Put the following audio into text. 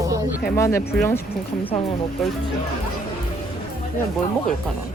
대만의 불량식품 감상은 어떨지. 그냥 뭘 먹을까 나?